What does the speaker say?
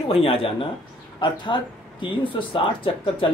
वहीं आ जाना, अर्थात 360 चक्कर।